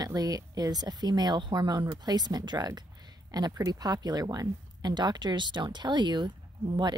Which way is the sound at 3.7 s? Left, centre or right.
Right.